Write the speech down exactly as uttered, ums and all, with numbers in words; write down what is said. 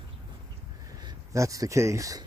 That's the case.